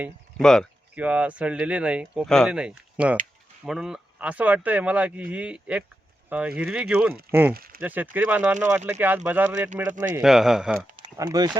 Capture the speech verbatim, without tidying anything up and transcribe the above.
बर. किंवा सडलेले नाही, कोपलेले नाही. हा. म्हणून असं वाटतंय मला की ही एक अ, हिरवी घेऊन हम्म. जर शेतकरी बांधवांना वाटलं की आज बाजार रेट मिळत नाही हा हा हा आणि भविष्यात.